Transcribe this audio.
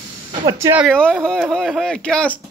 बच्चे आ गए, ओए होए होए होए, क्या।